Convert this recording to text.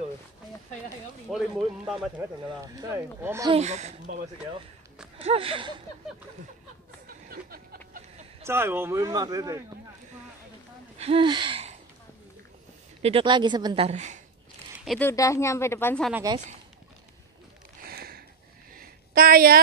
係啊係啊係咁。我哋每500米停一停㗎啦，真係我阿媽每個500米食嘢咯。真係喎，每500米停。 Duduk lagi sebentar. Itu udah nyampe depan sana, guys. Kayak.